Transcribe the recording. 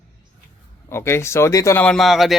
Okay, so dito naman mga ka-DIY,